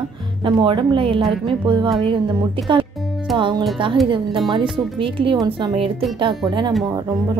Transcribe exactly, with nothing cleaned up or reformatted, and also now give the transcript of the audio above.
நம்ம உடம்புல எல்லாருக்குமே பொதுவாகவே இந்த முட்டிக்கால், ஸோ அவங்களுக்காக இது இந்த மாதிரி soup weekly once நம்ம எடுத்துக்கிட்டால் கூட நம்ம ரொம்ப.